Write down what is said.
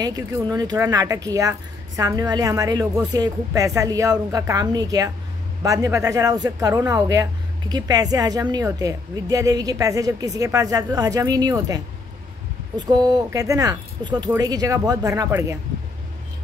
क्योंकि उन्होंने थोड़ा नाटक किया, सामने वाले हमारे लोगों से खूब पैसा लिया और उनका काम नहीं किया। बाद में पता चला उसे कोरोना हो गया, क्योंकि पैसे हजम नहीं होते। विद्या देवी के पैसे जब किसी के पास जाते तो हजम ही नहीं होते हैं। उसको कहते ना, उसको थोड़े की जगह बहुत भरना पड़ गया।